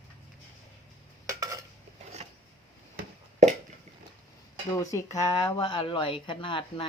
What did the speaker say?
ดูสิคะว่าอร่อยขนาดไห